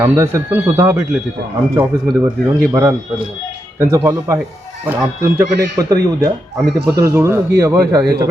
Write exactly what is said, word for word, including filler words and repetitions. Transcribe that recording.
आमदार साहेब पण स्वतः भेटले तिथे आमच्या ऑफिसमध्ये वरती जाऊन की भराल पहिले म्हणून. त्यांचं फॉलोअप आहे. पण आम- तुमच्याकडे एक पत्र येऊ द्या, आम्ही ते पत्र जोडून की बाबा याच्याकडे.